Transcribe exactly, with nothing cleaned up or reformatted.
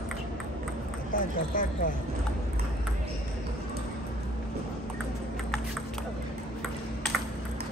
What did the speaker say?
Ataca, ataca.